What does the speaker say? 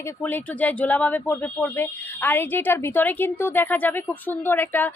খুলে একটু যায় জোলাভাবে পড়বে পড়বে। আর এই যে এটার ভিতরে কিন্তু দেখা যাবে খুব সুন্দর একটা।